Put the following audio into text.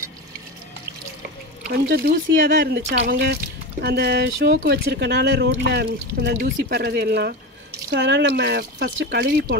கொஞ்சம் தூசியாக தான் இருந்துச்சு. அவங்க அந்த ஷோக்கு வச்சுருக்கனால ரோட்டில் அந்த தூசி படுறது எல்லாம். ஸோ அதனால் நம்ம ஃபஸ்ட்டு கழுவி போனோம்.